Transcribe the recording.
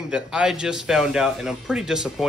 That I just found out, and I'm pretty disappointed.